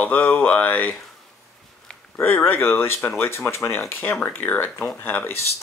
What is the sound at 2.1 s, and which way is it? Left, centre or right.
Speech, left.